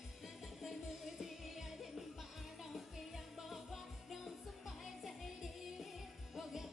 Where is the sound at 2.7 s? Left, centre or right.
Centre.